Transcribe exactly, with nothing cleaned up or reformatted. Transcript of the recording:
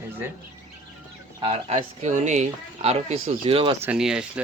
এই যে, আর আজকে উনি আরো কিছু জিরো বাচ্চা নিয়ে আসলো।